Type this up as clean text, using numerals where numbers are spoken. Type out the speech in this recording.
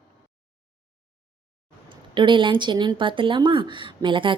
Today lunch என்னென்னு பார்த்துடலாமா? மிளகாய்.